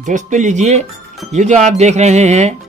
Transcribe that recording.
दोस्तों लीजिए, ये जो आप देख रहे हैं।